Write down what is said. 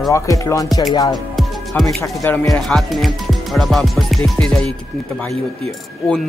Rocket launcher यार हमेशा की तरह मेरे हाथ में है और अब आप बस देखते जाइए कितनी तबाही होती है। ओ।